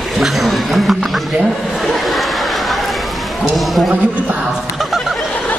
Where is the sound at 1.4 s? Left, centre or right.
Centre.